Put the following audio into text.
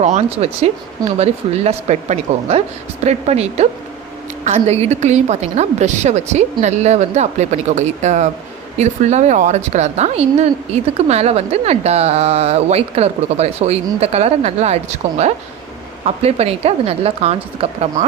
Sponge வச்சு இந்த மாதிரி ஃபுல்லாக ஸ்ப்ரெட் பண்ணிக்கோங்க. ஸ்ப்ரெட் பண்ணிவிட்டு அந்த இடுக்குலேயும் பார்த்தீங்கன்னா ப்ரெஷ்ஷை வச்சு நல்லா வந்து அப்ளை பண்ணிக்கோங்க. இது ஃபுல்லாகவே ஆரஞ்சு கலர் தான். இன்னும் இதுக்கு மேலே வந்து நான் ஒயிட் கலர் கொடுக்க போகிறேன். ஸோ இந்த கலரை நல்லா அடிச்சுக்கோங்க. அப்ளை பண்ணிவிட்டு அது நல்லா காஞ்சதுக்கப்புறமா.